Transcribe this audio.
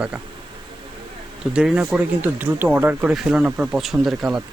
টাকা। তো দেরি না করে কিন্তু দ্রুত অর্ডার করে ফেলুন আপনার পছন্দের কালার।